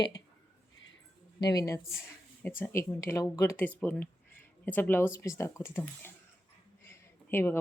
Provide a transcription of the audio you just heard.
नवीनच. याचा एक मिनिट, याला उघडतेच पूर्ण. याचा ब्लाऊज पीस दाखवते तुम्हाला. हे बघा.